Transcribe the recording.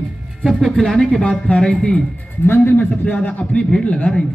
सबको खिलाने के बाद खा रही थी, मंदिर में सबसे ज्यादा अपनी भीड़ लगा रही थी।